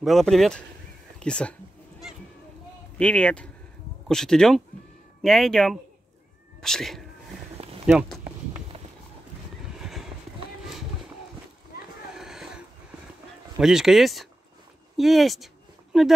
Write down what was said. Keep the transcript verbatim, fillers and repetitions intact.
Белла, привет. Киса. Привет. Кушать идем? Я идем. Пошли. Идем. Водичка есть? Есть. Ну.